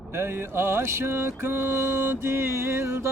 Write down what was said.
Ey aşık dildar.